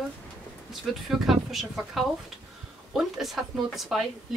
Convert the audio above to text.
Es wird für Kampffische verkauft und es hat nur 2